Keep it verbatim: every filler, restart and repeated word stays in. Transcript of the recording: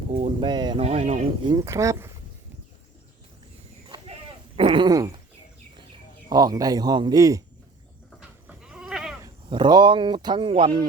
พูนแบ่น้อยน้องอิงครับ ห้องได้ห้องดี ร้องทั้งวัน